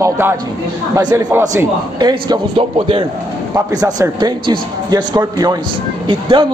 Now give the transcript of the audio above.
Maldade. Mas ele falou assim: eis que eu vos dou poder para pisar serpentes e escorpiões e dano.